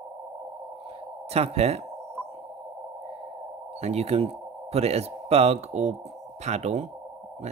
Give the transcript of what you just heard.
Tap it, and you can put it as bug or paddle.